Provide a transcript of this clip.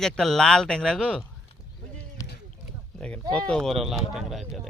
একটা লাল ট্যাংরা গো, দেখেন কত বড় লাল ট্যাংরা এটা।